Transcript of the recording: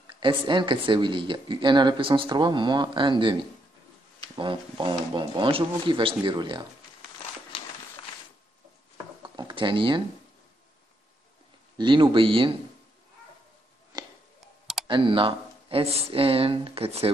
Sn كتساوي ليا Un à la puissance 3 moins un demi. Bon، نشوفو كيفاش نديرو ليها. Donc ثانيا، لنبين أن Sn كتساوي.